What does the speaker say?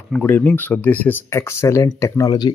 Good evening. So this is Excellent Technology.